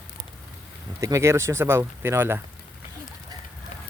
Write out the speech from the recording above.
Tikmi Keros yung sabaw, tinola.